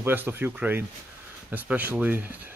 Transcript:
West of Ukraine, especially.